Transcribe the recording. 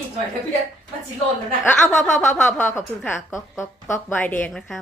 อีกหน่อยนะพี่มันสิหล่นแล้วนะ เอาพอพอพอพอพอขอบคุณค่ะก๊อกก๊อกก๊อกไวน์แดงนะคะ